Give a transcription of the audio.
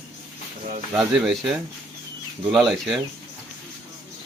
Rajib aise, Dulal aise.